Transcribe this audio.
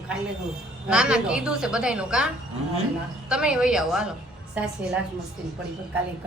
ખાઈ લેવું. ના ના, કીધું છે બધાયનું કા. તમે વહી આવો, હાલો. સાસી લાશ મસ્તી પડી પણ કાલે.